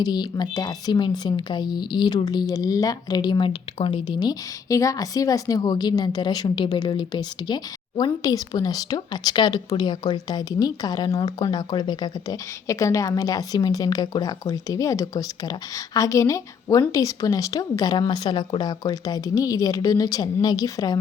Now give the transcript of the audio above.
ಮತ್ತು ಹಸಿಮೆಣಸಿನ್ಕಾಯಿ, ಈರುಳ್ಳಿ ಎಲ್ಲ ರೆಡಿ ಮಾಡಿ ಇಟ್ಕೊಂಡಿದ್ದೀನಿ. ಈಗ ಹಸಿ ವಾಸನೆ ಹೋಗಿದ ನಂತರ ಶುಂಠಿ ಬೆಳ್ಳುಳ್ಳಿ ಪೇಸ್ಟ್ಗೆ 1 ಟೀ ಸ್ಪೂನಷ್ಟು ಅಚ್ಕಾರದ ಪುಡಿ ಹಾಕ್ಕೊಳ್ತಾ ಇದ್ದೀನಿ. ಖಾರ ನೋಡ್ಕೊಂಡು ಹಾಕ್ಕೊಳ್ಬೇಕಾಗತ್ತೆ, ಯಾಕಂದರೆ ಆಮೇಲೆ ಹಸಿಮೆಣಸಿನ್ಕಾಯಿ ಕೂಡ ಹಾಕ್ಕೊಳ್ತೀವಿ, ಅದಕ್ಕೋಸ್ಕರ. ಹಾಗೆಯೇ 1 ಟೀ ಸ್ಪೂನಷ್ಟು ಗರಂ ಮಸಾಲ ಕೂಡ ಹಾಕ್ಕೊಳ್ತಾ ಇದ್ದೀನಿ. ಇದೆರಡನ್ನೂ ಚೆನ್ನಾಗಿ ಫ್ರೈ.